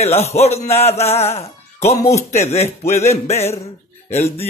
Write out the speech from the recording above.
La jornada, como ustedes pueden ver, el día.